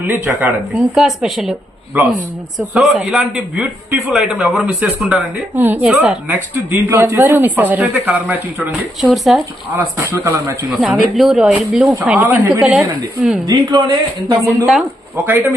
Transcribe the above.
Jacquard అండి. ఇంకా special. Blouse. So ఇలాంటి బ్యూటిఫుల్ ఐటమ్ ఎవరు మిస్ చేసుకుంటారండి? Yes, sir. Next దీంట్లో ఎవ్వరూ miss అవ్వరు. అయితే కలర్ మ్యాచింగ్ చూడండి. Sure sir. చాలా special colour matching వస్తుంది. Navy blue, royal blue and pink చాలా heavy colour. Design అండి. దీంట్లోనే ఇంతకు ముందు Magenta. ఒక ఐటమ్.